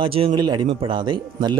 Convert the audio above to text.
വാചകങ്ങളിൽ അടിമപ്പെടാതെ നല്ല